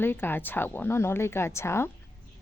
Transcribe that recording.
Knowledge က6ပေါ့နော်။ Knowledge က6။